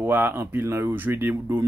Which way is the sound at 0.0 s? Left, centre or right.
Right.